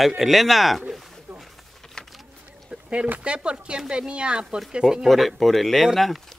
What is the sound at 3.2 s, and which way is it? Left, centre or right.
Speech, centre.